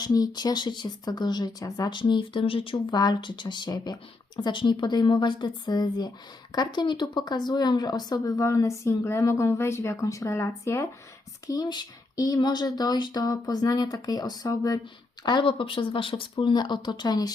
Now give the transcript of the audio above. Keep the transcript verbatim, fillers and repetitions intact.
Zacznij cieszyć się z tego życia, zacznij w tym życiu walczyć o siebie, zacznij podejmować decyzje. Karty mi tu pokazują, że osoby wolne, single mogą wejść w jakąś relację z kimś i może dojść do poznania takiej osoby albo poprzez wasze wspólne otoczenie.